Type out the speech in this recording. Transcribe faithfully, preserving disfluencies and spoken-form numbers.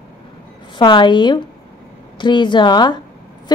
Five three za.